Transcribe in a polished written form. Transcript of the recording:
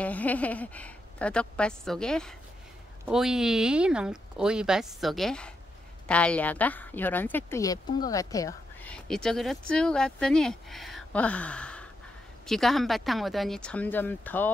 더덕밭 속에 오이밭 속에 달랴가 이런 색도 예쁜 것 같아요. 이쪽으로 쭉 왔더니 와, 비가 한바탕 오더니 점점 더